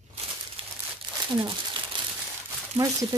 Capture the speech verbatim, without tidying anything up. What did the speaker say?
Alors, moi, c'est pas